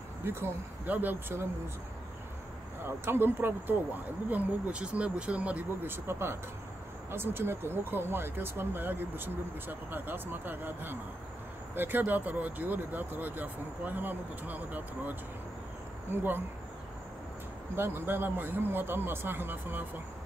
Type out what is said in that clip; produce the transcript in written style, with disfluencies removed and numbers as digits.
Biko bịa bịa gbochiere m ụzọ. Kamgbe m pụrọpụta ụwa, egbube m ụbọchị si m egbochiri mmadụ ibe ọ ga-esi kpata akụ. Asị m Chineke, nwoke ọ nwaanyị kesịkwa nna ya ga-egbochi mgbe m gosi akpata akụ. Asị m aka ga-ada na Eke bịa tara ọjị, Orie bịa tara ọjị, Afọ, Nkwọ, ahịa na-anụ ụbọchị na-anụ bịa tara ọjị. Ngwa, ndị anyị ma ndị anyị na-ama ihe m nwata mmasị ahụ n'afọ n'afọ.